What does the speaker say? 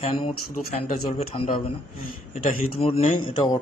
Fan mode, শুধু ফ্যানটা চলবে, ঠান্ডা হবে না। এটা হিট মোড নেই, এটা।